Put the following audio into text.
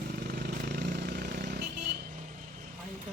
आणि इथं.